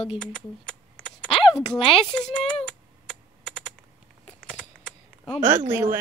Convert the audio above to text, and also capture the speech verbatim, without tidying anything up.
Ugly people. I have glasses now? Oh my Ugly God.